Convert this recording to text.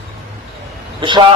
বিশাল।